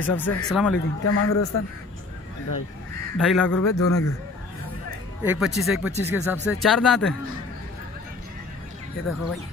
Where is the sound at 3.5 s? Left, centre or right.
Left.